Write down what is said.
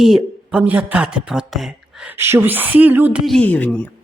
І пам'ятати про те, що всі люди рівні.